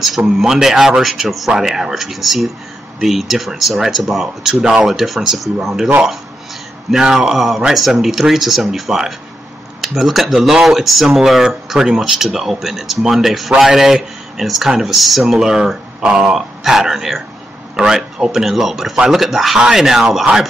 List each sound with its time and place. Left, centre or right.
0.4 s speech: centre
6.9 s speech: centre
15.3 s speech: centre